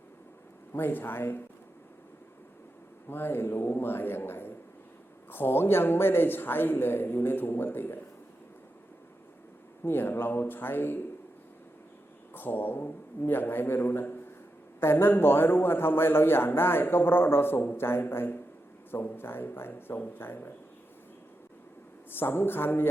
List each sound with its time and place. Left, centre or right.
0.7 s a man's voice: left
3.1 s a man's voice: left
9.8 s a man's voice: left
12.3 s a man's voice: left
22.1 s a man's voice: left